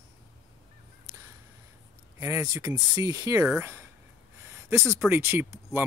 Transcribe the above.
And as you can see here, this is pretty cheap lumber.